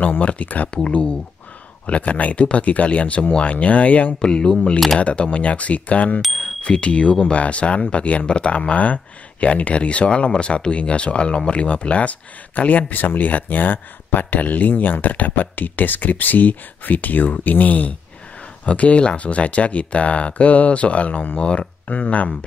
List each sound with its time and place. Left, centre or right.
0.2 s speech: left
0.8 s speech: left
4.2 s speech: left
6.4 s speech: left
18.7 s speech: left
21.8 s speech: left